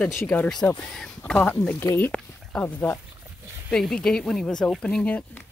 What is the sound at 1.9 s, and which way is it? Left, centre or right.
Speech, left.